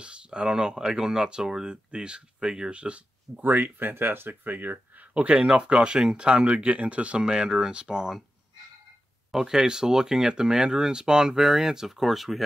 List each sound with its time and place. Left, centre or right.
0.0 s speech: centre
3.3 s speech: right
5.3 s speech: right
9.3 s speech: centre